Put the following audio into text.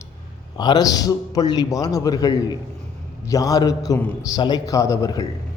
அரசு பள்ளி மாணவர்கள் யாருக்கும் சளைக்காதவர்கள்.